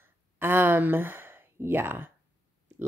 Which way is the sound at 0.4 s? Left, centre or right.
Right.